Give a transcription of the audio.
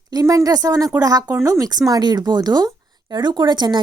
ಲಿಂಬೆಹಣ್ಣು ರಸವನ್ನು ಕೂಡ ಹಾಕ್ಕೊಂಡು ಮಿಕ್ಸ್ ಮಾಡಿ ಇಡ್ಬೋದು. ಎರಡೂ ಕೂಡ ಚೆನ್ನಾಗಿ.